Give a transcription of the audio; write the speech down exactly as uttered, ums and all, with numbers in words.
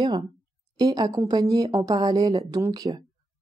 Et accompagner en parallèle donc.